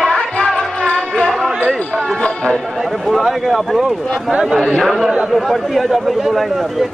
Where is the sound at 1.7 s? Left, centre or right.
Centre.